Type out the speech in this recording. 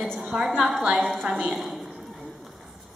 It's a Hard Knock Life from Annie.